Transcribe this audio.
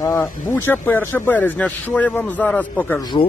Буча, 1 березня. Що я вам зараз покажу?